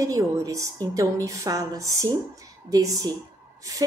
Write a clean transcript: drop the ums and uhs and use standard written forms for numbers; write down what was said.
Anteriores. Então, me fala, sim, desse.